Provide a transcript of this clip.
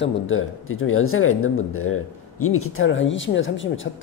분들, 좀 연세가 있는 분들, 이미 기타를 한 20년, 30년 쳤던.